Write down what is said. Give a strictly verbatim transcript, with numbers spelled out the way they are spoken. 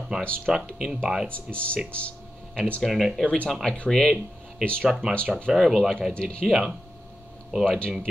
My struct in bytes is six. And it's gonna know every time I create a struct my struct variable like I did here, although I didn't give